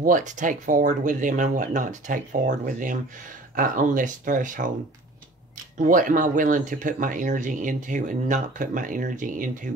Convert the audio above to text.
What to take forward with them and what not to take forward with them on this threshold. What am I willing to put my energy into and not put my energy into?